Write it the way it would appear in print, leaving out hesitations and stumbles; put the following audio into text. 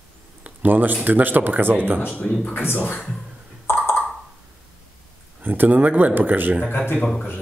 Ну, а ты на что показал-то? Я ни на что не показал. Ты на Нагваль покажи. Так а ты покажи.